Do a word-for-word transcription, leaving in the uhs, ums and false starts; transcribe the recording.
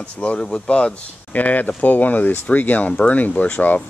It's loaded with buds. Yeah, I had to pull one of these three gallon burning bush off.